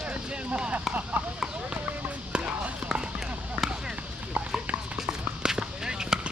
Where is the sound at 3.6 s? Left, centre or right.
Right.